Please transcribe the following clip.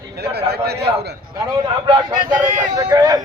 কারণ আমরা সরকারের কাছ থেকে।